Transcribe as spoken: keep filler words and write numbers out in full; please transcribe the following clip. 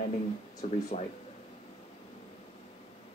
Landing to reflight.